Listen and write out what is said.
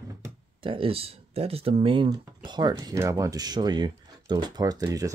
That is the main part here I wanted to show you, those parts that you just